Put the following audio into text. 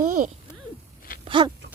พับ